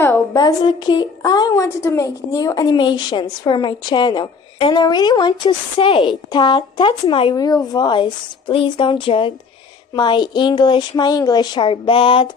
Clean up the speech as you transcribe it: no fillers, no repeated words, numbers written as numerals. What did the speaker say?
So basically, I wanted to make new animations for my channel, and I really want to say that that's my real voice. Please don't judge my English. My English are bad.